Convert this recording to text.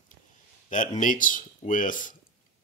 That meets with